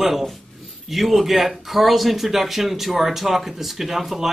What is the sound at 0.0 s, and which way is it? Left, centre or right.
A man's voice, centre.